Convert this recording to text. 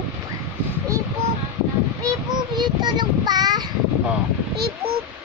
Beep boop. Beep boop, yung tulog pa. Oh. Beep boop.